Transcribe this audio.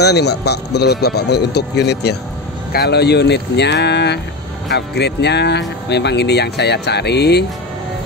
Nih Pak, menurut Bapak untuk unitnya? Kalau unitnya, upgrade-nya memang ini yang saya cari.